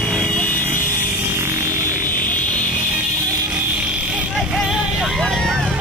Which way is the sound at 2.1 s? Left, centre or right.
Left.